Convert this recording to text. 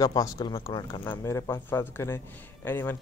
Pascal में convert करना है। मेरे पास फ़र्ज़ करें एनी वन।